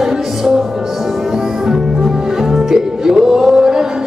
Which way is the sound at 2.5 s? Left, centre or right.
Centre.